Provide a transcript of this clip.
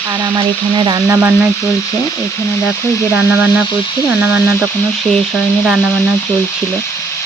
আর আমার এখানে রান্না বান্না চলছে। এখানে দেখো এই যে রান্না বান্না করছি, রান্না বান্না তখনও শেষ হয়নি, রান্না বান্না চলছিল।